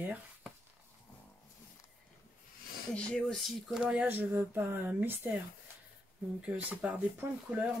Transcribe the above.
Et j'ai aussi coloriage par mystère. Donc c'est par des points de couleur.